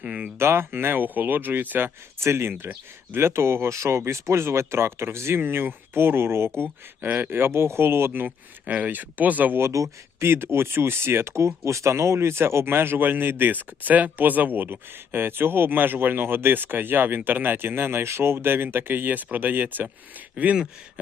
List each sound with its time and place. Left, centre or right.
0.0 s speech: centre
0.3 s speech: right
9.6 s speech: right
10.2 s speech: right; by 20.7 s centre